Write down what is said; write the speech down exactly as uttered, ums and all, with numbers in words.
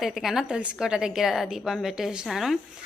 అయితే కన్నా తులసికోట దగ్గర దీపం పెట్టేసినాను.